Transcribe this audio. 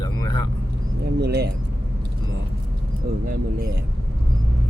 องนะฮะ งานมื้อแรก เนาะ เออ งานมื้อแรก